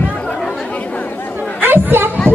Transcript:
আচ্ছা।